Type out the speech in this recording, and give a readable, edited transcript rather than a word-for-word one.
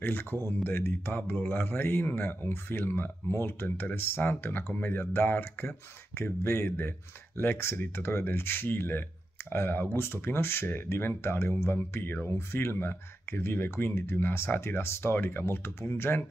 El Conde di Pablo Larraín, un film molto interessante, una commedia dark che vede l'ex dittatore del Cile Augusto Pinochet diventare un vampiro, un film che vive quindi di una satira storica molto pungente.